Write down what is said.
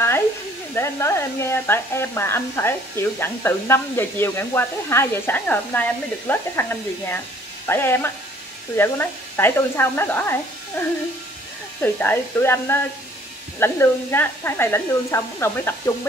Để anh nói em nghe, tại em mà anh phải chịu chặn từ 5 giờ chiều ngày hôm qua tới 2 giờ sáng hôm nay anh mới được lết cái thân anh về nhà. Tại em á. Tôi vợ của nói tại tôi sao không nói rõ hay. Thì tại tụi anh á, lãnh lương á, tháng này lãnh lương xong bắt đầu mới tập trung.